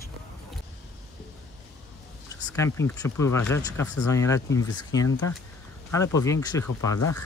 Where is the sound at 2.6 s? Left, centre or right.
Centre.